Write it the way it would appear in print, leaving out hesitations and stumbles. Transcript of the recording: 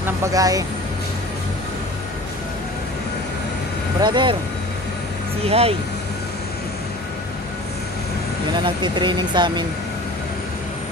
Ng bagahe. Brother, say hi. Yun ang nagtitraining sa amin.